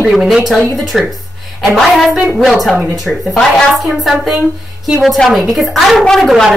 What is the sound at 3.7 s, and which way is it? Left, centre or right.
Speech, centre.